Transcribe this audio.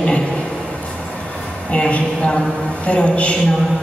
Ne. A já říkám, proč no?